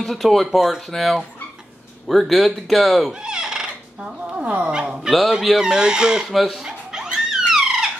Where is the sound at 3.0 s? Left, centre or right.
Centre.